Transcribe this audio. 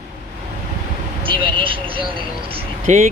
জি ভাই, নরসিংদী জেলা থেকে বলছি। ঠিক।